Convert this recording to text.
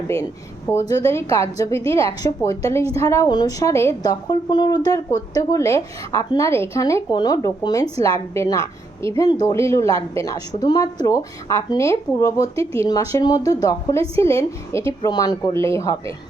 ফৌজদারি কার্যবিধির 145 ধারা অনুসারে দখল পুনরুদ্ধার করতে হলে আপনার এখানে কোনো ডকুমেন্টস লাগবে না, ইভেন দলিলও লাগবে না। শুধুমাত্র আপনি পূর্ববর্তী 3 মাসের মধ্যে দখলে ছিলেন এটি প্রমাণ করলেই হবে।